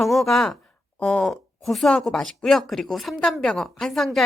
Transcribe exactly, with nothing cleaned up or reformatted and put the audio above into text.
병어가 어, 고소하고 맛있고요. 그리고 삼 단 병어 한 상자에